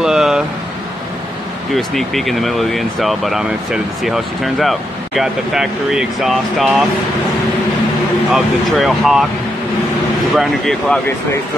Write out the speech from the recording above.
Do a sneak peek in the middle of the install, but I'm excited to see how she turns out. Got the factory exhaust off of the Trailhawk. It's a brand new vehicle, obviously.